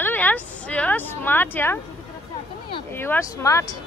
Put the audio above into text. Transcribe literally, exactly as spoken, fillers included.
यार, you are smart यार, you are smart.